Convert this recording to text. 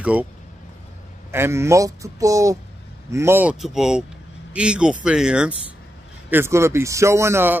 And multiple Eagle fans is going to be showing up.